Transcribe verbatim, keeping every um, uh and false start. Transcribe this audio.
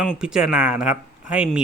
ต้องพิจารณานะครับให้มี